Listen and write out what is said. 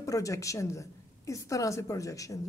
Projections हैं, इस तरह से प्रोजेक्शंस।